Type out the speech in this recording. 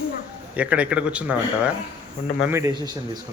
ఎక్కడ కూర్చుందామంటావా? ఉండు, mummy decision తీసుకుందాం.